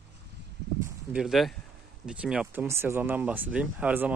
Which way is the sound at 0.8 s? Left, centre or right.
Centre.